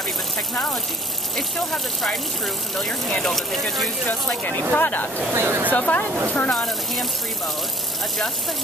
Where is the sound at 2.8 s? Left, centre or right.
Centre.